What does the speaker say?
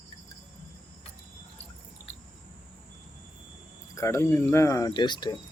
கடல் மீன் தான் டேஸ்ட்டு.